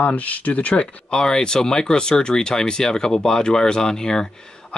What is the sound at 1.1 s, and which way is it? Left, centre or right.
Speech, centre.